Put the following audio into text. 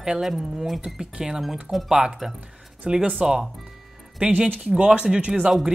Ela é muito pequena, muito compacta. Se liga só. Tem gente que gosta de utilizar o